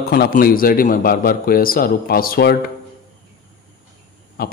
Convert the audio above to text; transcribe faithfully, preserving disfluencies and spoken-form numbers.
আপোনাৰ user I D, মই বাৰ বাৰ কৈ আছোঁ, আৰু পাছৱাৰ্ড।